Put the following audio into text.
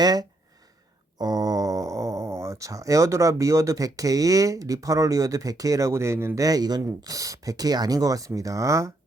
자, airdrop reward 100K, referral reward 100K라고 되어 있는데 이건 100K 아닌 것 같습니다.